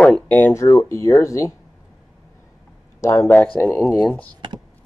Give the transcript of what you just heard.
And Andrew Yerzy, Diamondbacks and Indians.